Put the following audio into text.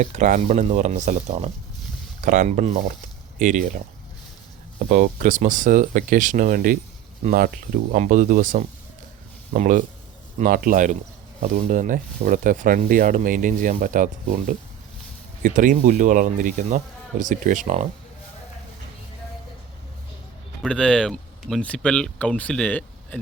ക്രാൻബൺ എന്ന് പറഞ്ഞ സ്ഥലത്താണ്, ക്രാൻബൺ നോർത്ത് ഏരിയയിലാണ്. അപ്പോൾ ക്രിസ്മസ് വെക്കേഷന് വേണ്ടി നാട്ടിലൊരു 50 ദിവസം നമ്മൾ നാട്ടിലായിരുന്നു. അതുകൊണ്ട് തന്നെ ഇവിടുത്തെ front yard maintain ചെയ്യാൻ പറ്റാത്തത് കൊണ്ട് ഇത്രയും പുല്ല് വളർന്നിരിക്കുന്ന ഒരു സിറ്റുവേഷനാണ്. ഇവിടുത്തെ മുനിസിപ്പൽ കൗൺസിലിന്റെ.